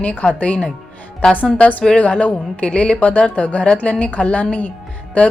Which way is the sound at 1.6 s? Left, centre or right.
Left.